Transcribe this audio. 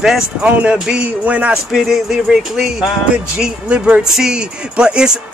Best on the beat when I spit it lyrically. The Jeep Liberty, but it's.